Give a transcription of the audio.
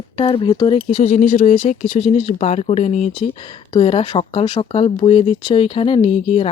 তার ভেতরে কিছু জিনিস রয়েছে, কিছু জিনিস বার করে নিয়েছি। তো এরা সকাল সকাল বয়ে দিচ্ছে ওইখানে নিয়ে গিয়ে।